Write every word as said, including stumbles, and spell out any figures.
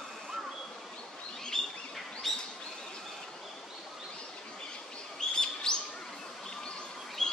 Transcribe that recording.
(no speech)